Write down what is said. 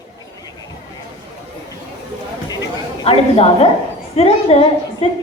அடுத்ததாக சிறந்த.